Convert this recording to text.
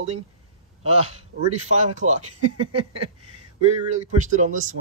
Already 5 o'clock. We really pushed it on this one.